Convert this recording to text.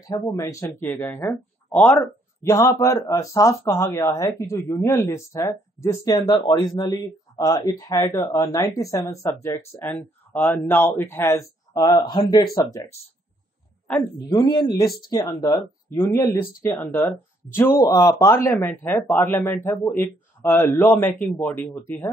है वो मेंशन किए गए हैं। और यहाँ पर साफ कहा गया है कि जो यूनियन लिस्ट है जिसके अंदर originally it had 97 subjects and now it has 100 subjects. And union list के अंदर जो पार्लियामेंट है वो एक law making body होती है।